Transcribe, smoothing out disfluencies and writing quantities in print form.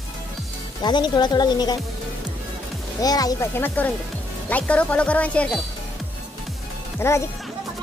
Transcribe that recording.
ज़्यादा नहीं, थोड़ा थोड़ा लेने का है। ये राजिक भाई, फेमस करो इनको, लाइक करो, फॉलो करो एंड शेयर करो, है ना राजिक?